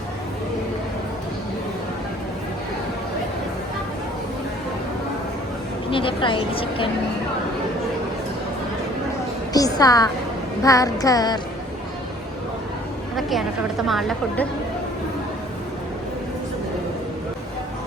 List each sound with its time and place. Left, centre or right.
5.9 s a woman's voice: centre
9.5 s a woman's voice: centre
13.8 s a woman's voice: centre